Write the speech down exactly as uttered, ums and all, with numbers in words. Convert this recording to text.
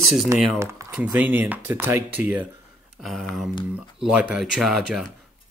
This is now convenient to take to your um, LiPo charger.